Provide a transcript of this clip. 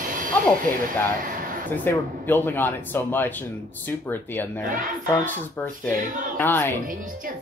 I'm okay with that, since they were building on it so much and Super at the end there. Trunks' birthday. 9.